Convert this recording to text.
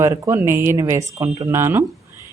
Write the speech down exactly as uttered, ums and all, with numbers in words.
వరకు నెయ్యిని వేసుకుంటున్నాను.